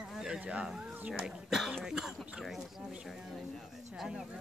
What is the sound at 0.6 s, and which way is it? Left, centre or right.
Speech, centre.